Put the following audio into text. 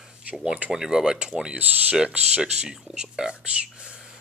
So 120 divided by 20 is 6. 6 equals x.